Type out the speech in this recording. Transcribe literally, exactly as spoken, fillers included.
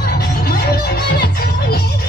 మళ్ళీ మనసు.